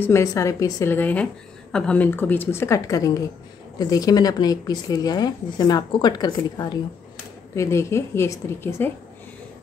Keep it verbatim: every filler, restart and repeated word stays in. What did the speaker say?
मेरे सारे पीस सिल गए हैं। अब हम इनको बीच में से कट करेंगे। तो देखिए मैंने अपना एक पीस ले लिया है जिसे मैं आपको कट करके दिखा रही हूँ। तो ये देखिए ये इस तरीके से।